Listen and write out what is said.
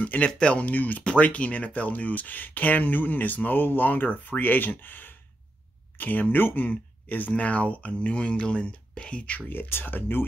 NFL news, breaking NFL news. Cam Newton is no longer a free agent. Cam Newton is now a New England Patriot. A New